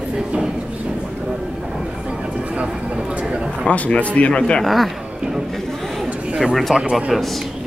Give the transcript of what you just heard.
Awesome, that's the end right there. Okay, we're going to talk about this.